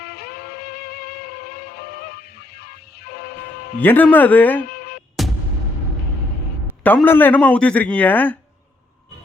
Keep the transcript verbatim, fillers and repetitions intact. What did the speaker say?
என்னம்மா அது? டம்ளர்ல என்னம்மா ஊற்றி வச்சிருக்கீங்க?